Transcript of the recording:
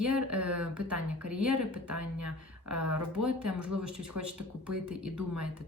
Питання кар'єри, питання роботи, можливо, щось хочете купити і думаєте.